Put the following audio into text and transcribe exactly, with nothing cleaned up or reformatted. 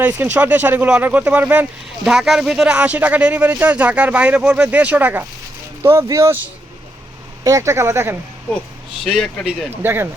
Screenshot দিয়ে শাড়িগুলো order করতে পারবেন। ঢাকার ভিতরে আশি টাকা ডেলিভারি চার্জ, ঢাকার বাইরে পড়বে দেড়শো টাকা। তো ভিউয়ার্স, এই একটা কালার দেখেন। ও, সেই একটা ডিজাইন। দেখেন।